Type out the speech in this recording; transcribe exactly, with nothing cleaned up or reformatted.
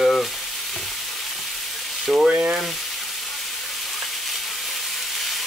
Of soy in.